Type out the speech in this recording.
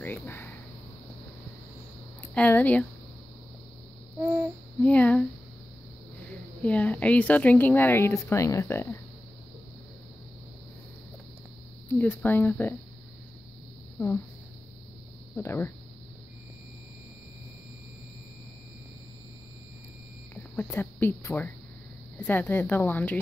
Great. I love you. Yeah. Yeah. Are you still drinking that or are you just playing with it? You just playing with it? Well, whatever. What's that beep for? Is that the laundry?